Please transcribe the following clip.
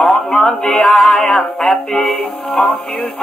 On Monday I am happy, on Tuesday.